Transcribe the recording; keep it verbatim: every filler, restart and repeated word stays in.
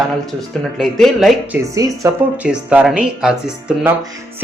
Channel చూస్తున్నట్లయితే like చేసి support చేస్తారని ఆశిస్తున్నాం.